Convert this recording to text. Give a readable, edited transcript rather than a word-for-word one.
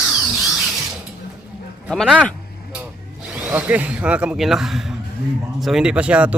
Tama na! Okay, mga kamukil, no? So hindi pa siya.